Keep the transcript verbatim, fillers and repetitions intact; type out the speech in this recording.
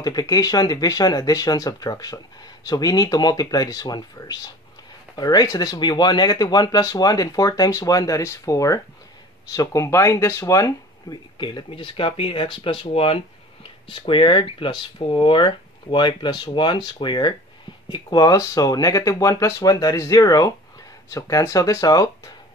Multiplication, division, addition, subtraction. So we need to multiply this one first. Alright, so this will be one, negative one plus one, then four times one, that is four. So combine this one. Okay, let me just copy x plus one squared plus four y plus one squared equals, so negative one plus one, that is zero. So cancel this out.